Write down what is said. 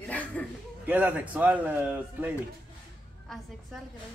¿Qué es asexual, Lady? Asexual, creo.